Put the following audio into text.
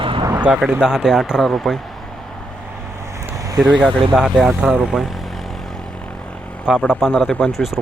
काकडी 10 ते 18 रुपये. हिरवी काकडी 10 ते 18 रुपये. फाफडा 15 ते 25 रुपये.